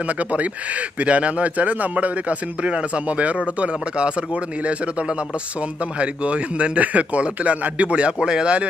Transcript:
എന്നൊക്കെ പറയും. പിരാന എന്ന് വെച്ചാൽ നമ്മുടെ ഒരു കസിൻ ബ്രീഡാണ് സംഭവം. വേറെ ഒരിടത്തുമല്ല, നമ്മുടെ കാസർഗോഡ് നീലേശ്വരത്തുള്ള നമ്മുടെ സ്വന്തം ഹരിഗോവിന്ദന്റെ കുളത്തിലാണ്. അടിപൊളി ആ കുളം. ഏതായാലും.